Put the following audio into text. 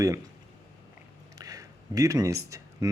Вірність.